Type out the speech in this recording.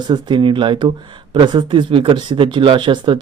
ಪ್ರಶಸ್ತಿ ನೀಡಲಾಯಿತು. ಪ್ರಶಸ್ತಿ ಸ್ವೀಕರಿಸಿದ ಜಿಲ್ಲಾ ಶಸ್ತ್ರ.